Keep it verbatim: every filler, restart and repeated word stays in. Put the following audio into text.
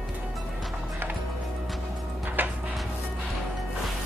(no speech)